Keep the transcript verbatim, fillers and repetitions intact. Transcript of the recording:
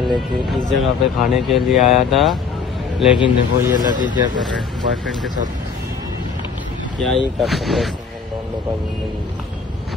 लेकिन इस जगह पे खाने के लिए आया था, लेकिन देखो ये लड़की क्या कर रहे हैं बॉयफ्रेंड के साथ। क्या ही कर सकते हैं सिंगल लोगों का जिंदगी।